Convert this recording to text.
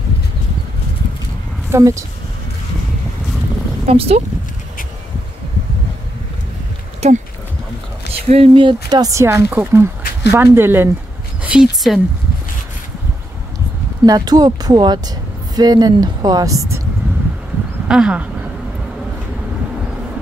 Komm mit. Kommst du? Komm. Ich will mir das hier angucken. Wandelen. Fiezen. Naturport Venenhorst. Aha.